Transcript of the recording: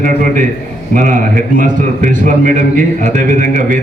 మన head master principal మేడంకి, అదేవిధంగా.